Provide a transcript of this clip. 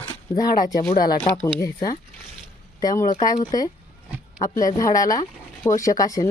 झाडाच्या बुडाला टाकून घ्यायचा. त्यामुळं काय होतंय, आपल्या झाडाला पोषक असे.